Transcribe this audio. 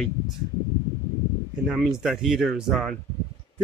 And that means that heater is on.